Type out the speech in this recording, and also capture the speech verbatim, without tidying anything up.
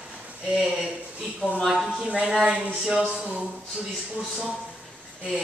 Eh, y como aquí Jimena inició su, su discurso, eh,